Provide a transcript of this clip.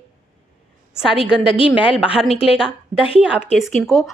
सारी गंदगी मैल बाहर निकलेगा। दही आपके स्किन को।